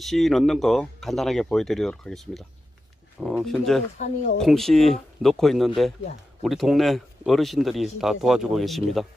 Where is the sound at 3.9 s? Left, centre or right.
Left.